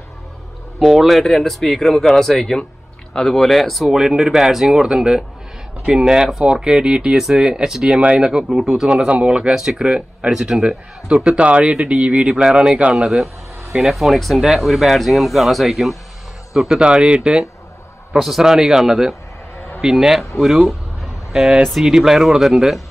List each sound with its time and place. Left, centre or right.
0.7 s speech: centre
1.0 s speech: centre